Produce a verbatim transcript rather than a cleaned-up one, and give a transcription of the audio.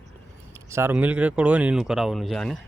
સારું milk record હોય ને એનું કરાવવાનું છે આને.